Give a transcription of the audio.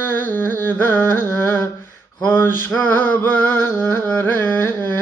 bide, xoş xeberê.